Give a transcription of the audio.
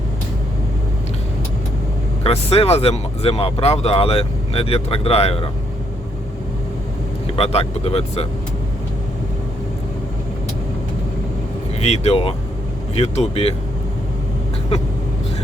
Красива зима, правда, але не для truck driver а. Хіба так подивитися відео в Ютубі.